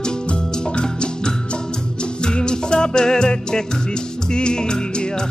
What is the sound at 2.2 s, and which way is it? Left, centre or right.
Music, left.